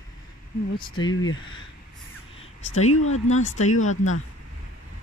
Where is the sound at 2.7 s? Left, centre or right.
Left.